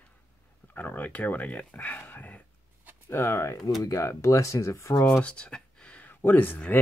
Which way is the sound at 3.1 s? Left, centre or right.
Left.